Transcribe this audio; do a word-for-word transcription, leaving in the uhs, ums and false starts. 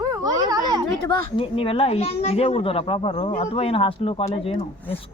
ನೀ- ನೀವೆಲ್ಲ ಇ- ಇದೇ ಊರ್ದವ್ರ ಪ್ರಾಪರು ಅಥವಾ ಏನು ಹಾಸ್ಟೆಲು, ಕಾಲೇಜು ಏನು?